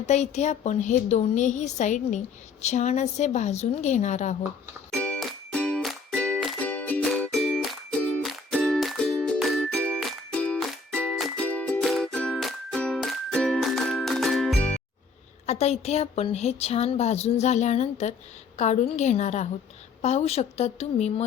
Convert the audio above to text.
आता इथे आपण हे दोन्हीही साईडने छान असे भाजून घेणार आहोत. आता इथे आपण हे छान भाजून झाल्यानंतर काढून घेणार आहोत. पाहू शकता तुम्ही.